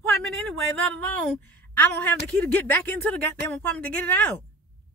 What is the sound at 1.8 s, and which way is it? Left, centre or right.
Speech, centre.